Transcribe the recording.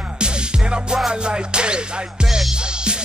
And I ride like that. Like that.